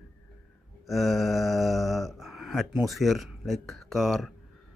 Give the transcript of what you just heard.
atmosphere like car.